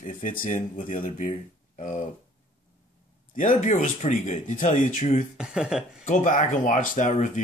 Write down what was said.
It fits in with the other beer. The other beer was pretty good. To tell you the truth, go back and watch that review.